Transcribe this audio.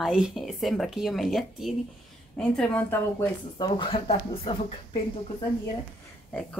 Sembra che io me li attiri. Mentre montavo questo stavo guardando, stavo capendo cosa dire. Ecco.